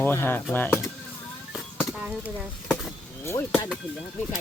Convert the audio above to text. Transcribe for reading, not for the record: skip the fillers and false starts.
อ้ย ฮากไม้ ตายไปเลย โอ้ย ตายไปขึ้นแล้ว ไม่ไกล